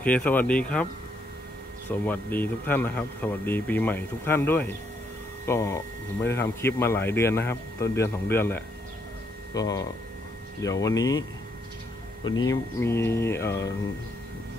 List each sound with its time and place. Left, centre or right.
0.0 s speech: centre
1.9 s speech: centre
12.3 s speech: centre